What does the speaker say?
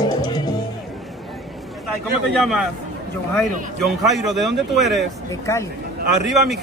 ¿Cómo te llamas? John Jairo. John Jairo, ¿de dónde tú eres? De Cali. Arriba mi